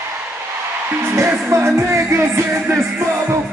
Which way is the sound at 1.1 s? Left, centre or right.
Right.